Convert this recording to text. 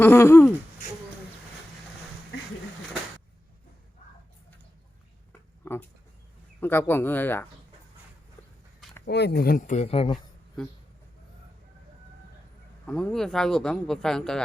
เอา มันกลับกล้องจั่งใดล่ะ โอ้ย นี่มันเปลือกข้างเนาะ เอา มันมีถ่ายรูปแล้วมันไปใส่กัน